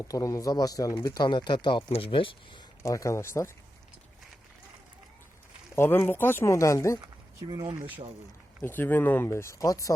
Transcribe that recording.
Motorumuza başlayalım. Bir tane TT65 arkadaşlar. Abim bu kaç modeldi? 2015 abi. 2015. Kaç